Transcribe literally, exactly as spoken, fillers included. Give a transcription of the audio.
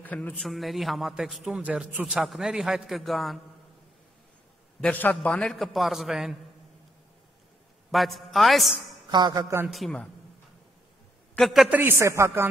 Քննությունների համատեքստում ձեր ցուցակները ի հայտ կգան, դեռ շատ բաներ կպարզվեն, բայց այս քաղաքական թիմը կկտրի սեփական։